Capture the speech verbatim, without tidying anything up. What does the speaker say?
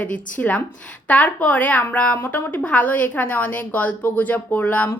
দিচ্ছিলাম। তারপরে আমরা মোটামুটি ভালোই এখানে অনেক গল্প গুজব করলাম।